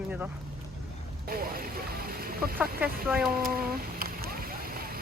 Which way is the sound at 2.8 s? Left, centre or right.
Centre.